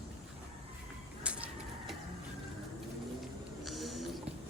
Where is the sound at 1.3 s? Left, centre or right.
Centre.